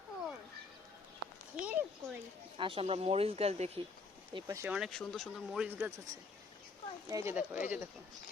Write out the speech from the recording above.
আসো আমরা মরিচ গাছ দেখি। এই পাশে অনেক সুন্দর সুন্দর মরিচ গাছ আছে। এই যে দেখো, এই যে দেখো।